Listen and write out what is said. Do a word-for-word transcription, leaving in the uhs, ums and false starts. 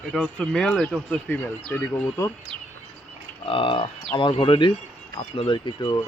এটা হচ্ছে মেল, এটা হচ্ছে ফিমেল টেডি কবুতর। আমার ঘরেরই, আপনাদেরকে একটু।